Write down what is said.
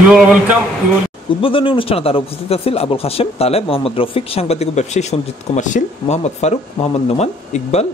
You are welcome. উদ্বোধনী অনুষ্ঠানে তারা উপস্থিত আছেন আবুল হাশেম, তালেব, মোহাম্মদ রফিক, সাংবাদিক ও ব্যবসায়ী সঞ্জিত কুমার শীল, মোহাম্মদ ফারুক, মোহাম্মদ নোমান, ইকবাল।